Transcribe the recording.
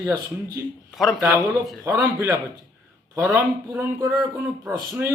যা শুনছি তা হলো form fill up হচ্ছে, ফর্ম পূরণ করার কোনো প্রশ্নই।